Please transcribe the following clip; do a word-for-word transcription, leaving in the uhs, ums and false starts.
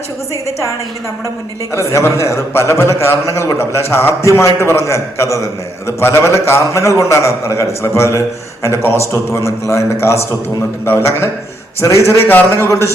Choose ചെയ്തിട്ടാണ് ഇനി നമ്മുടെ മുന്നിലേക്ക്. അല്ല, ഞാൻ പറഞ്ഞ അത് പല പല കാരണങ്ങൾ കൊണ്ട്. അഭിലാഷ് ആദ്യമായിട്ട് പറഞ്ഞ കഥ തന്നെ അത് പല പല കാരണങ്ങൾ കൊണ്ടാണ് നടക്കാറ്. ചിലപ്പോൾ അതിൽ അതിന്റെ കോസ്റ്റ് ഒത്തു വന്നിട്ടില്ല, അതിന്റെ കാസ്റ്റ് ഒത്തു വന്നിട്ടുണ്ടാവില്ല. അങ്ങനെ ചെറിയ ചെറിയ കാരണങ്ങൾ കൊണ്ട്.